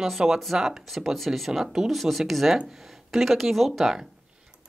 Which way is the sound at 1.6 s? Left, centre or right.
Centre.